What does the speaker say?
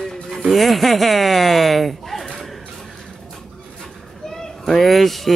Yeah. Where is she?